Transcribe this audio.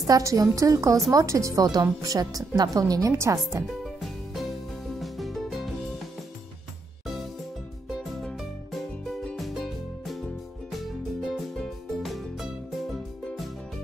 Wystarczy ją tylko zmoczyć wodą przed napełnieniem ciastem.